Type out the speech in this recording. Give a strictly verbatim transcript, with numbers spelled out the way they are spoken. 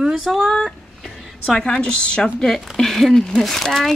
A lot. So I kind of just shoved it in this bag.